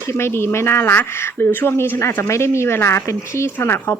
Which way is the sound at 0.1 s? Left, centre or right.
Left.